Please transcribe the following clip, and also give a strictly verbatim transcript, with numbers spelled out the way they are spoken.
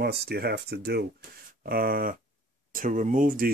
Must you have to do uh, to remove these.